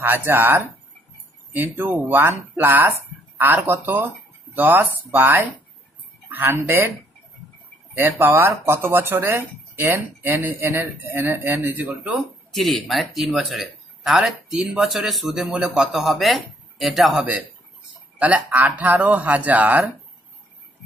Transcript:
হাজার into 1 plus আর কত? 10 by 100 এর পাওয়ার কত বছরে? N N N এর N is equal to 3, মানে 3 বছরে। তাহলে 3 বছরে সুদে মূলে কত হবে? এটা হবে তাহলে 18,000।